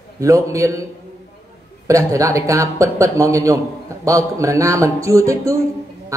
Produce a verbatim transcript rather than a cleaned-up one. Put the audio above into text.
លោកមានព្រះថេរដីកាពិតពិតមកញាតិញោមបើមិនណាមិនជឿទេគឺ។